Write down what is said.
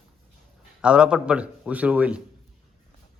आवरा पटपट, उशीर होईल.